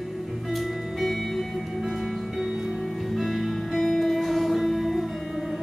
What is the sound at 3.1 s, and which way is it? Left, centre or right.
Music, centre.